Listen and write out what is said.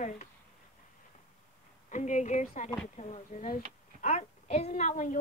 Under your side of the pillows. Are those? Isn't that one yours?